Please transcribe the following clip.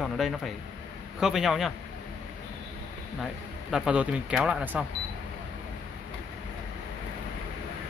Tròn ở đây nó phải khớp với nhau nhá. Đấy, đặt vào rồi thì mình kéo lại là xong.